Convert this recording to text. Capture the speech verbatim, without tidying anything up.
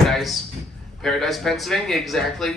Paradise, Paradise, Pennsylvania, exactly.